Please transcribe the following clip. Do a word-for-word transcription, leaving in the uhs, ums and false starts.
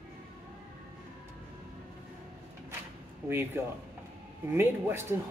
We've got Midwestern.